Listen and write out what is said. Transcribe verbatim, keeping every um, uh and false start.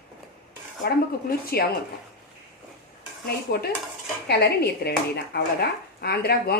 உடம்புக்கு குளிர்ச்சியாகவும் இருக்கும். நெய் போட்டு கிளறி நீர்த்திட வேண்டியதுதான். அவ்வளோதான். ஆந்திரா.